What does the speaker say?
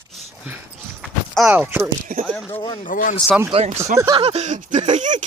Ow, tree. I am the one who wants something, something.